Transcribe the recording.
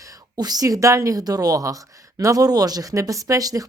У всіх дальніх дорогах, на ворожих, небезпечних.